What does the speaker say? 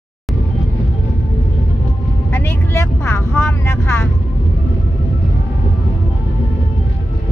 อันนี้เรียกผาห้อมนะคะ